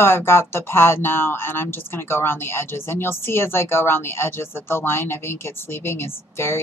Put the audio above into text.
I've got the pad now, and I'm just going to go around the edges. And you'll see as I go around the edges that the line of ink it's leaving is very